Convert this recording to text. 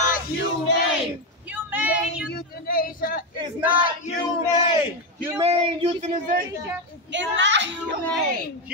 Humane. Humane euthanasia is not humane. Humane euthanasia is not humane.